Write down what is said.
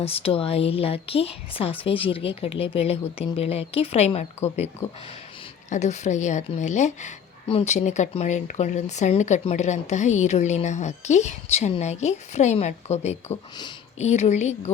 ಅಷ್ಟು ಆಯಿಲ್ ಹಾಕಿ ಸಾಸಿವೆ, ಜೀರಿಗೆ, ಕಡಲೆಬೇಳೆ, ಉದ್ದಿನಬೇಳೆ ಹಾಕಿ ಫ್ರೈ ಮಾಡ್ಕೋಬೇಕು. ಅದು ಫ್ರೈ ಆದಮೇಲೆ ಮುಂಚೆನೇ ಕಟ್ ಮಾಡಿ ಇಟ್ಕೊಂಡಿರೋ ಸಣ್ಣ ಕಟ್ ಮಾಡಿರೋಂತಹ ಈರುಳ್ಳಿನ ಹಾಕಿ ಚೆನ್ನಾಗಿ ಫ್ರೈ ಮಾಡ್ಕೋಬೇಕು. ಈರುಳ್ಳಿ.